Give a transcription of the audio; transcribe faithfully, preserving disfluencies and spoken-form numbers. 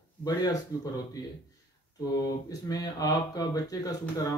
बड़े अर्ज़ के ऊपर होती है। तो इसमें आपका बच्चे का सूट आराम।